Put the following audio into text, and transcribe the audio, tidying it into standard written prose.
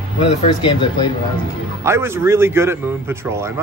One of the first games I played when I was a kid. I was really good at Moon Patrol. I